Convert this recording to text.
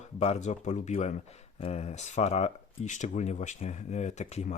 Bardzo polubiłem Sfara i szczególnie właśnie te klimaty.